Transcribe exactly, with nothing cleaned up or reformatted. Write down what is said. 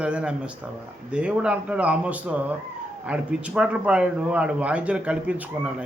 అదే నమ్మేస్తావా? దేవుడు అంటున్నాడు ఆమోస్తో, ఆడు పిచ్చి పాటలు పాడాడు, ఆడు వాయిద్యాలు కల్పించుకున్నాడు.